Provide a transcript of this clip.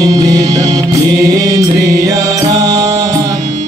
Indriya.